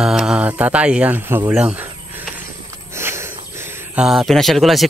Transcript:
Tatay, yan, magulang. Pinasyal ko lang si